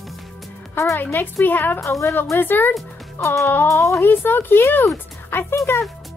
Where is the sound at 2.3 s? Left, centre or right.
Left.